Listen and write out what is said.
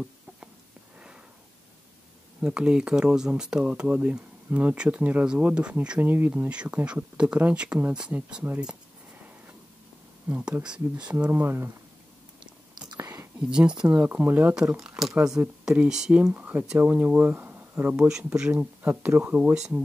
Наклейка розовым стала от воды. Но что-то ни разводов, ничего не видно. Еще, конечно, вот под экранчиком надо снять, посмотреть. Ну, так с виду все нормально. Единственный аккумулятор показывает 3,7, хотя у него рабочее напряжение от 3,8.